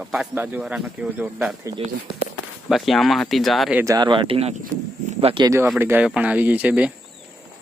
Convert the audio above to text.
કપાસ બાજુવાળાનો કેવો જોરદાર થઈ ગયો છે. બાકી આમાં હતી જાર, એ જાર વાટી નાખી છે. બાકી જો આપણી ગાયો પણ આવી ગઈ છે બે.